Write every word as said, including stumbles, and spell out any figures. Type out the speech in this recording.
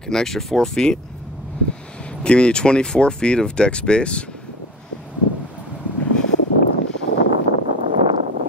An extra four feet, giving you twenty-four feet of deck space.